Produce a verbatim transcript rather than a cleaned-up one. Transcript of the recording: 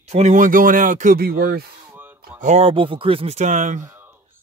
twenty-one going out could be worse. Horrible for Christmas time.